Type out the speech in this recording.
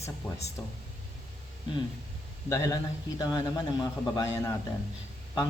Sa pwesto. Dahil ang nakikita nga naman ng mga kababayan natin, pang